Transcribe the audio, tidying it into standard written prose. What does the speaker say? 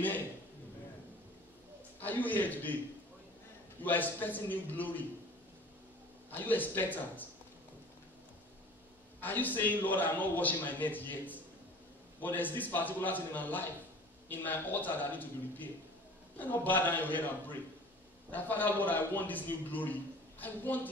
Amen. Are you here today? You are expecting new glory. Are you expectant? Are you saying, "Lord, I'm not washing my net yet, but there's this particular thing in my life, in my altar that need to be repaired"? Why not bow down your head and pray that, "Father, Lord, I want this new glory. I want